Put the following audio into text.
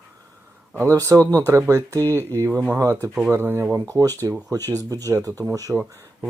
Але все одно треба йти і вимагати повернення вам коштів, хоч і з бюджету, тому що.